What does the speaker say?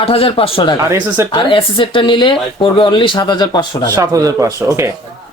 8500 টাকা। আর এসএস এরটা? আর এসএস এরটা নিলে পড়বে অনলি 7500 টাকা। 7500, ওকে।